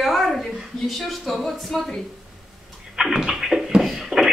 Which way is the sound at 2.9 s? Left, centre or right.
Centre.